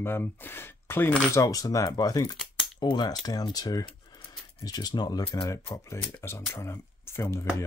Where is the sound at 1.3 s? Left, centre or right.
Left.